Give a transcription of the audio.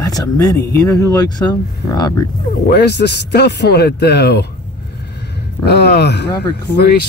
That's a mini. You know who likes them? Robert. Where's the stuff on it, though? Robert 3